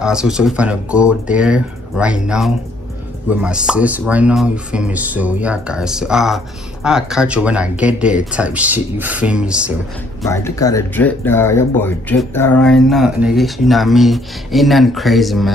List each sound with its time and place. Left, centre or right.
0.0 s speech: centre
10.2 s speech: centre